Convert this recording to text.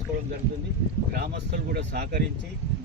జరుగుతుంది. గ్రామస్తులు కూడా సహకరించి.